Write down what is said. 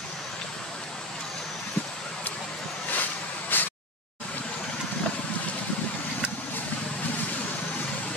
(no speech)